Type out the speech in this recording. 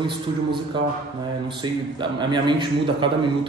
Um estúdio musical, né? Não sei, a minha mente muda a cada minuto.